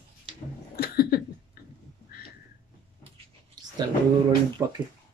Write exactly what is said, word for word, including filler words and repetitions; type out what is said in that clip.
Está algo duro el empaque.